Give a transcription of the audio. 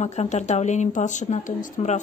Камтар давлением паст шуд, натонистам рафтам.